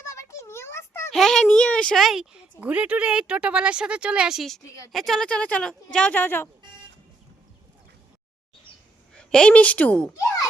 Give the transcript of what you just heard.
হ্যাঁ হ্যাঁ, নিয়ে এসো। এই ঘুরে টুরে এই টোটোওয়ালার সাথে চলে আসিস। হ্যাঁ চলো চলো চলো, যাও যাও যাও। এই মিষ্টু।